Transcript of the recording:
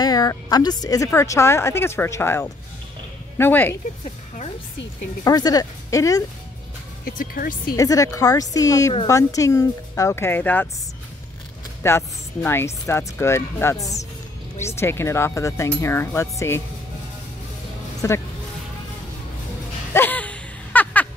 There. Is it for a child? I think it's for a child. No, wait. I think it's a car seat thing. Or is it a, it is? It's a car seat. Is it a car seat cover. Bunting? Okay, that's nice. That's good. That's just taking it off of the thing here. Let's see. Is it a...